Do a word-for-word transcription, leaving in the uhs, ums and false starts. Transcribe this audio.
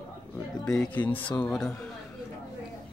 With the baking soda.